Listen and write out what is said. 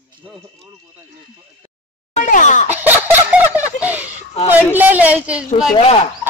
ఒంట్లో లేదు. చూసా?